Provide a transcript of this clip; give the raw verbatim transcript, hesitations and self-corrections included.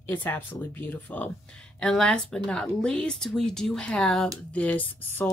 It's absolutely beautiful. And last but not least, we do have this soul.